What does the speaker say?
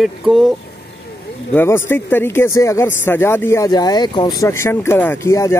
को व्यवस्थित तरीके से अगर सजा दिया जाए, कंस्ट्रक्शन किया जाए।